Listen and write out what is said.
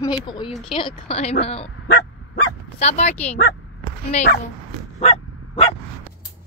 Maple, you can't climb out. Stop barking. Maple.